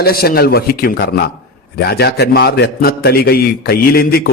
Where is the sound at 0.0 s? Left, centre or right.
Left.